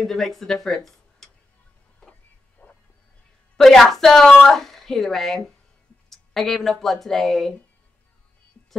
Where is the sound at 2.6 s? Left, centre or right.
Left.